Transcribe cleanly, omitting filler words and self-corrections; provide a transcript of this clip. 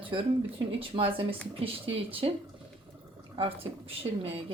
Atıyorum. Bütün iç malzemesi piştiği için artık pişirmeye.